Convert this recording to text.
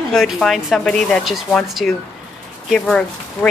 Could find somebody that just wants to give her a great